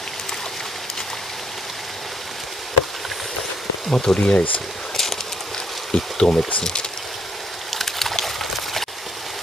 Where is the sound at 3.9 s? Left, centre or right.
Left.